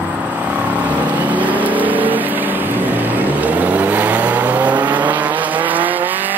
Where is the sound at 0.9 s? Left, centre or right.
Right.